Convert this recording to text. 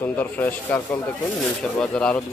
সুন্দর ফ্রেশ কারকল দেখুন নিমসার বাজার আড়ত।